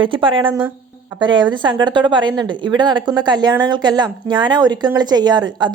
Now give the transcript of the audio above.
പറയണമെന്ന്. അപ്പം രേവതി സങ്കടത്തോടെ പറയുന്നുണ്ട്, ഇവിടെ നടക്കുന്ന കല്യാണങ്ങൾക്കെല്ലാം ഞാനാ ഒരുക്കങ്ങൾ ചെയ്യാറ്.